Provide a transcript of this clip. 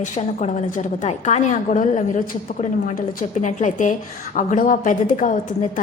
విషయంలో గొడవలు జరుగుతాయి. కానీ ఆ గొడవల్లో మీరు చెప్పకూడని మాటలు చెప్పినట్లయితే ఆ గొడవ పెద్దదిగా అవుతుంది.